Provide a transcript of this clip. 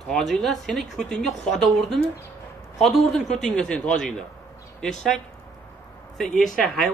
Tojiklar seni ko'tingga xoda urdimi? Xoda urdimi ko'tingga seni tojiklar? Eshak. Sen eshak hayvon.